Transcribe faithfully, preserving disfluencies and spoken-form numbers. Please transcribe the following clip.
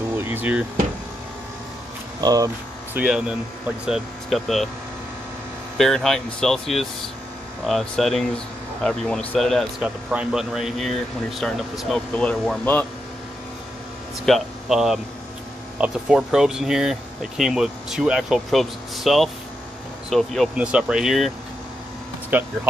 A little easier. Um, so yeah, and then like I said, it's got the Fahrenheit and Celsius uh, settings, however you want to set it at. It's got the prime button right here when you're starting up the smoke to let it warm up. It's got um, up to four probes in here. It came with two actual probes itself. So if you open this up right here, it's got your